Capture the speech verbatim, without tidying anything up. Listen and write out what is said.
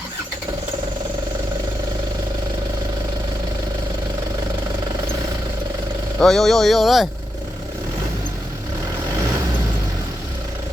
เออโยโยโยเลย